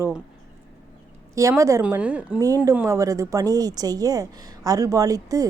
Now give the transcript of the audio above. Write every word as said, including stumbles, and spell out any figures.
யமதர்மன் மீண்டும் அவரது பணியைச் செய்ய அருள்பாலித்து.